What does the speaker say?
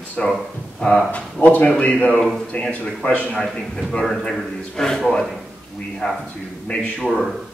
So ultimately, though, to answer the question, I think that voter integrity is critical. I think we have to make sure